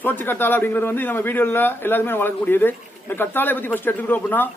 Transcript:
சோற்று கத்தாழை அப்படிங்கிறது வந்து நம்ம வீடியோல எல்லாருமே வளர்க்கக்கூடியது. இந்த கத்தாழை பத்தி ஃபர்ஸ்ட் எடுத்துக்கிட்டோம் அப்படின்னா,